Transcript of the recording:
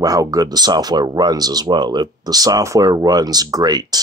how good the software runs as well. If the software runs great,